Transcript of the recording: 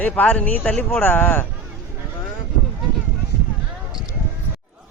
ஏய் பாரு, நீ தள்ளி போடா.